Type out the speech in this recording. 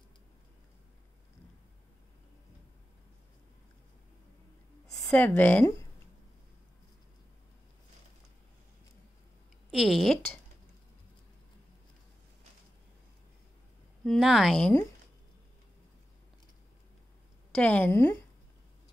7, 8, 9, 10.